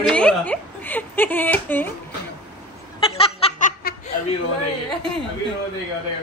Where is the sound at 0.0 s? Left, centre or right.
Centre.